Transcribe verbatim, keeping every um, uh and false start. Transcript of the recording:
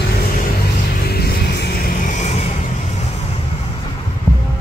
(no speech)